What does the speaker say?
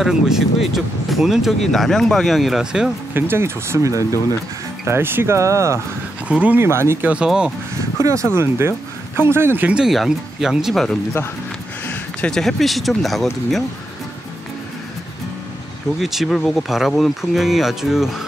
다른 곳이고 이쪽 보는 쪽이 남향 방향이라서요, 굉장히 좋습니다. 근데 오늘 날씨가 구름이 많이 껴서 흐려서 그런데요, 평소에는 굉장히 양지 바릅니다. 자, 이제 햇빛이 좀 나거든요. 여기 집을 보고 바라보는 풍경이 아주